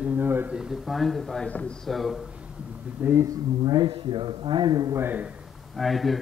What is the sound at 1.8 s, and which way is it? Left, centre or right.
Speech, centre.